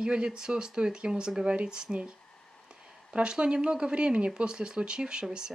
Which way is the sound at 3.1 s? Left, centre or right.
Right.